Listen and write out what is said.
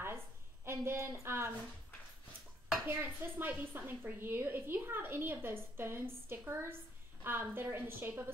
And then, parents, this might be something for you. If you have any of those foam stickers that are in the shape of a